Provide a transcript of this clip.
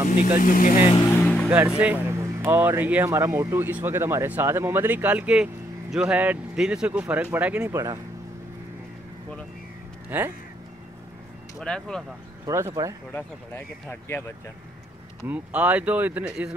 हम निकल चुके हैं घर से और ये हमारा मोटू इस वक्त हमारे साथ है। मोहम्मद अली, कल के जो है दिन से कोई फ़र्क पड़ा कि नहीं पड़ा? है? पड़ा है थोड़ा सा। थोड़ा सा पड़ा है? थोड़ा सा पड़ा है कि थक गया बच्चा। आज तो इतने।